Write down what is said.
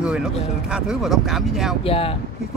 Người nó có sự tha thứ và thông cảm với nhau. Dạ. Khi.